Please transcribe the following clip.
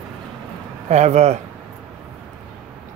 I have a